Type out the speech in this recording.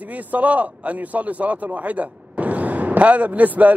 به الصلاة، أن يصلي صلاة واحدة. هذا بالنسبة.